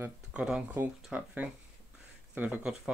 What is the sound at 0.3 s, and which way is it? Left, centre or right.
Speech, centre.